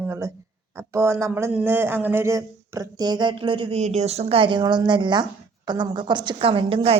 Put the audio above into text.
അപ്പോൾ നമ്മളിന്ന് അങ്ങനെ ഒരു പ്രത്യേകമായിട്ടുള്ളൊരു വീഡിയോസും കാര്യങ്ങളൊന്നുമല്ല. അപ്പം നമുക്ക് കുറച്ച് കമൻറ്റും.